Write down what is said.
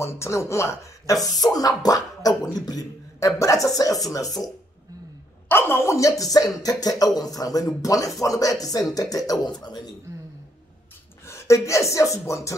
Asubɔntene ho a ɛso n'aba wɔ ne birim. Ɛberɛ ɛsɛ sɛ ɛso na ɛso. Ɔma wonyɛ te sɛ ntɛtɛ wɔ mframa no. Bɔnefoɔ no bɛyɛ te sɛ ntɛtɛ wɔ mframa no mu. Ebi esi asubɔntene.